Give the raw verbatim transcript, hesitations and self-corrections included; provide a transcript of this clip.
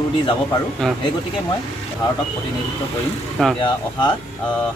দি যাব পাৰোঁ। সেই গতিকে মই ভাৰতক প্ৰতিনিধিত্ব কৰিম। এতিয়া অহা।